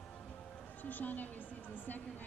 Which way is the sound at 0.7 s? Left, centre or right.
Left.